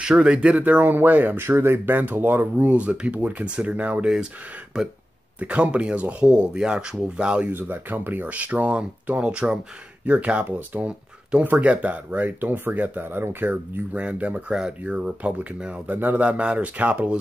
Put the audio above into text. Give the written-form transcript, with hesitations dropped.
Sure, they did it their own way. I'm sure they bent a lot of rules that people would consider nowadays, but the company as a whole, the actual values of that company are strong. Donald Trump, you're a capitalist. Don't forget that, right? Don't forget that. I don't care you ran Democrat, you're a Republican now. That none of that matters. Capitalism.